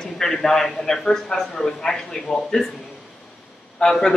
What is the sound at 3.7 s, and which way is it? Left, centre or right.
Speech, centre.